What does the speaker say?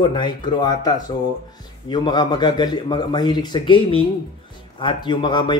Nicro ata. So, yung mga mahilig sa gaming at yung mga may